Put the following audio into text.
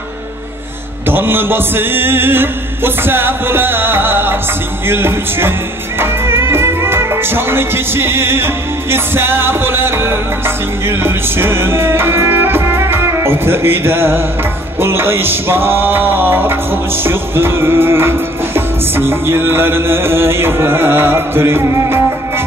Donni bosib o'tsa bo'lar singil uchun, jonni kechib ketsa bo'lar singil uchun. Ota uyda ulg'ayish bor, qolish yo'qdir. Singillarni yo'qlab turing.